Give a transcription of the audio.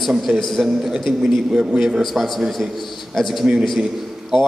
Some places, and I think we have a responsibility as a community.